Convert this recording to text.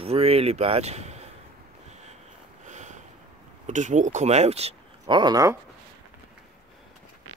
Really bad. But does water come out? I don't know.